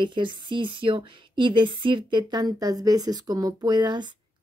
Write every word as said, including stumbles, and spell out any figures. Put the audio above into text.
Ejercicio y decirte tantas veces como puedas.